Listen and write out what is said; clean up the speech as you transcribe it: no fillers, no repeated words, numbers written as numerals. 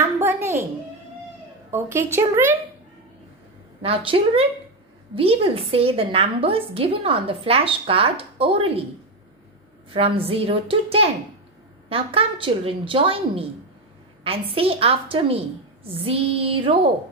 Number name. Okay, children? Now, children, we will say the numbers given on the flashcard orally from 0 to 10. Now come, children, join me and say after me. 0.